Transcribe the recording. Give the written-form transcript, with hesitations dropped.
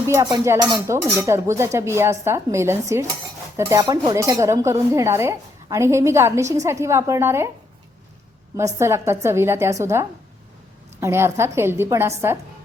बी आपण ज्याला म्हणतो, म्हणजे टरबुजाच्या बिया असतात, मेलन सीड, तर त्या पण थोड्याशा गरम करून घेणार आहे आणि हे मी गार्निशिंगसाठी वापरणार आहे. मस्त लागतात चवीला त्यासुद्धा आणि अर्थात हेल्दी पण असतात.